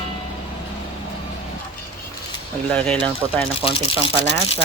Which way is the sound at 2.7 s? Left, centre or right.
Centre.